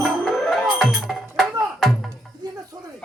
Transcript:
இது என்ன சோதனை?